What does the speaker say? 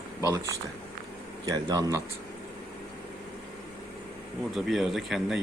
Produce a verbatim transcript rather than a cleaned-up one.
Balık işte. Geldi anlat. Burada bir yerde kendine.